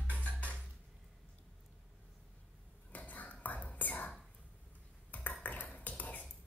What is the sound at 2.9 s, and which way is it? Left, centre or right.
Whispering, left.